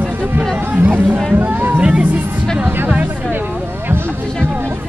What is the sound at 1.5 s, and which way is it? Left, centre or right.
Music, right.